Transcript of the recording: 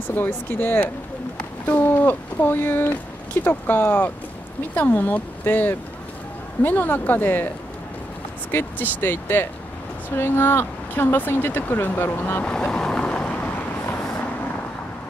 すごい好きで、こういう木とか見たものって目の中でスケッチしていて、それがキャンバスに出てくるんだろうなって。